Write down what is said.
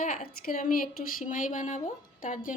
আজকের আমি একটু সিমাই বানাবো, তার জন্য।